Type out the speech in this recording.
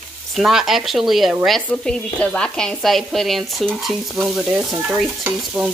It's not actually a recipe because I can't say put in 2 teaspoons of this and 3 teaspoons.